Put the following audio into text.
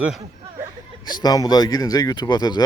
İstanbul'a gidince YouTube atacağız.